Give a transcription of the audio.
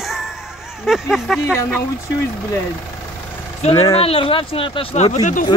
Не пизди, я научусь, блядь. Все нормально, ржавчина отошла. Вот эту.